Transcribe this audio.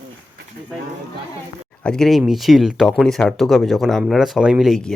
আজকের এই মিছিল তখনই সার্থক হবে যখন আপনারা সবাই মিলে এগিয়ে।